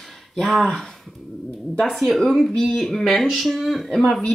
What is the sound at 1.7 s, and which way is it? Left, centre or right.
Speech, centre.